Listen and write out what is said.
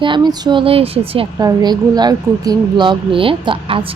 আমি চলে এসেছি একটা regular cooking blog নিয়ে। তো আজকে